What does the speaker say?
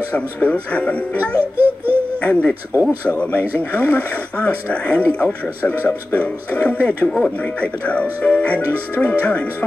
Some spills happen. And it's also amazing how much faster Handee Ultra soaks up spills compared to ordinary paper towels. Handy's 3 times